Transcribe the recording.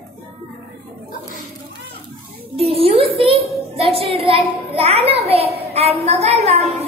Did you see? The children ran away and Magalwan